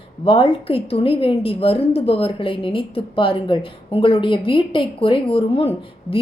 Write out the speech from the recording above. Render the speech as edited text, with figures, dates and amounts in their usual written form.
வாழ்க்கை துணை வேண்டி வருந்துபவர்களை நினைத்து பாருங்கள். உங்களுடைய வீட்டை குறை கூறும் முன்.